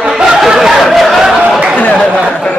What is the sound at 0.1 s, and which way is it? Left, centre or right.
Snicker, centre.